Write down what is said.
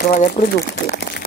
Produktu.